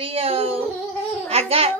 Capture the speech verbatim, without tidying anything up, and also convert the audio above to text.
Video. I got.